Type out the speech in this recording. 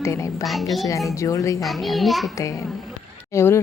అయినాయి. బ్యాంగిల్స్ కానీ జ్యువెలరీ కానీ అన్నీ సెట్ అయ్యాయి. ఎవరు.